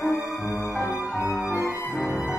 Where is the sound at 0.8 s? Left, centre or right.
Left.